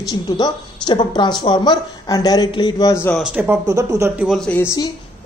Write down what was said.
To the step up transformer, and directly it was step up to the 230 volts AC.